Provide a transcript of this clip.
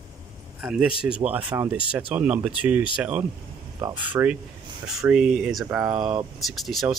And this is what I found it set on, number 2 set on, about 3. A 3 is about 60 Celsius.